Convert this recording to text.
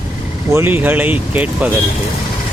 ஒலிகளை கேட்பதற்கு.